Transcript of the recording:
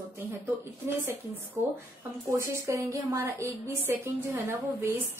होते हैं। तो इतने सेकंड्स को हम कोशिश करेंगे हमारा एक भी सेकंड जो है ना वो वेस्ट।